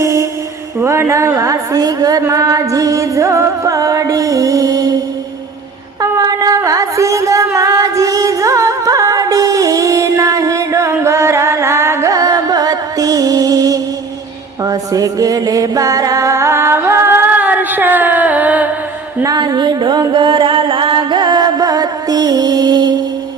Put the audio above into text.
वनवासी ग माझी झोपडी, वनवासी ग माझी झोपडी, नाही डोंगराला ग बत्ती. असे गेले 12 वर्ष, नाही डोंगराला ग बत्ती.